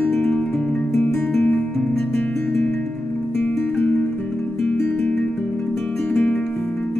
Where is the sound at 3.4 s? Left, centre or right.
Left.